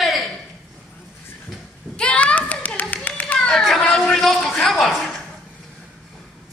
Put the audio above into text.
¿Qué hacen? ¡Que los sigan! ¡Cámara 1 y 2 con Howard!